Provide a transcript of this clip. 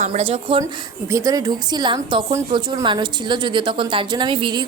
আমরা যখন ভেতরে ঢুকছিলাম তখন প্রচুর মানুষ ছিল, যদিও তখন তার জন্য আমি ভিডিও।